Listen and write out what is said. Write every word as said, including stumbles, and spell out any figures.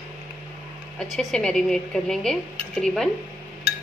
अच्छे से मैरिनेट कर लेंगे तकरीबन।